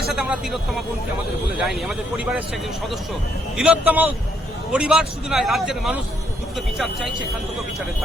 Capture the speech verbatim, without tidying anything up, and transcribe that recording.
সাথে আমরা তিলোত্তমা বোনকে আমাদের ভুলে যায়নি, আমাদের পরিবারের সে একজন সদস্য। তিলোত্তমা পরিবার শুধু নয়, রাজ্যের মানুষ দ্রুত বিচার চাইছে, এখান থেকেও বিচারের।